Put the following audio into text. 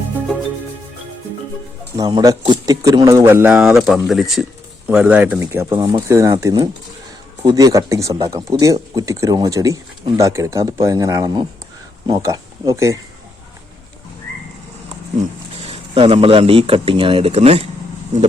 നമ്മുടെ കുറ്റിക്കുരുമുളക് വല്ലാതെ പന്തലിച്ച് വലുതായിട്ട് നിൽക്കുക. അപ്പോൾ നമുക്കിതിനകത്ത് നിന്ന് പുതിയ കട്ടിങ്സ് ഉണ്ടാക്കാം, പുതിയ കുറ്റിക്കുരുമുളക് ചെടി ഉണ്ടാക്കിയെടുക്കാം. അതിപ്പോൾ എങ്ങനെയാണെന്ന് നോക്കാം. ഓക്കെ, നമ്മൾ ഈ കട്ടിങ്ങാണ് എടുക്കുന്നത്. ഇതിന്റെ